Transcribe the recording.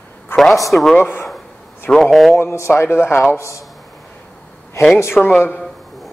Across the roof, through a hole in the side of the house, hangs from a